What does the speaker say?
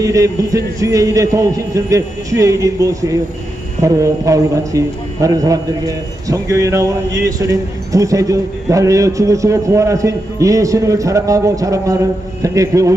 일에 무슨 주의 일에 더욱 힘쓰는데 주의 일이 무엇이에요? 바로 바울같이 다른 사람들에게 성경에 나오는 예수님 구세주 날려여 죽으시고 부활하신 예수님을 자랑하고 자랑하는, 근데 그